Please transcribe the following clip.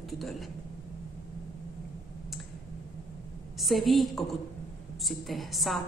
Tytölle. Se viikko, kun sitten